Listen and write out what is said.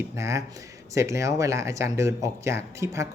นะ เสร็จแล้วเวลาอาจารย์เดินออกจากที่พัก